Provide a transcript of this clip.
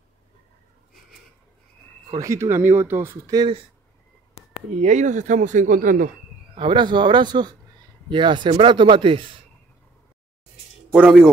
Jorgito, un amigo de todos ustedes. Y ahí nos estamos encontrando. Abrazos, abrazos y a sembrar tomates. Bueno, amigos.